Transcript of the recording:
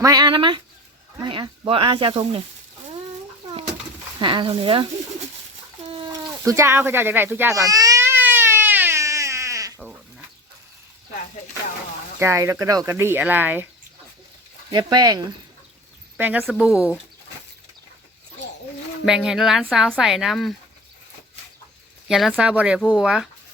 ไม่อานะมา ไม่อาบออาเสียทงเนี่ย หาอาทงนี่เด้อ ตุจ้าเอาเขาเจ้าจากไหนตุจ้าก่อน โอ้นะ ใจแล้วกระโดดกระดี่อะไร เดี๋ยวแป้งกับสบู่ แบ่งให้ร้านสาวใส่น้ำ อย่าร้านสาวบริพูวะ